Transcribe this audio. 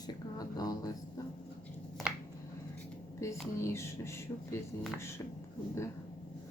Як гадалось, да? Пізніше, що пізніше буде?